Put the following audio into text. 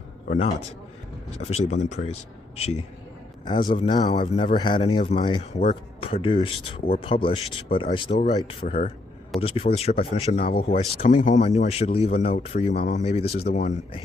Or not. Officially abundant praise. She. As of now, I've never had any of my work produced or published, but I still write for her. Well, just before this trip, I finished a novel. Coming home, I knew I should leave a note for you, Mama. Maybe this is the one.